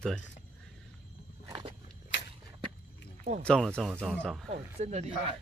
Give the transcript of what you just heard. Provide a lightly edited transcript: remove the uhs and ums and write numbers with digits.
对，中了，中了，中了，中了！哦，真的厉害。